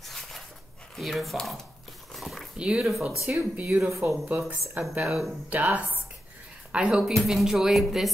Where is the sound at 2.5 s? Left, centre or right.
Centre.